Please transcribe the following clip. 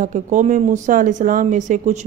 कि कौम मूसा अलैहिस्सलाम में से कुछ।